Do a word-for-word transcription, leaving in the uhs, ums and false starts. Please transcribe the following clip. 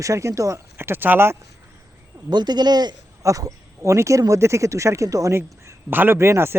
তুষার কিন্তু একটা চালাক, বলতে গেলে অনেকের মধ্যে থেকে তুষার কিন্তু অনেক ভালো ব্রেন আছে।